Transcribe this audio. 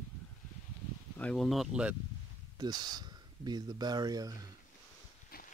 I will not let this be the barrier.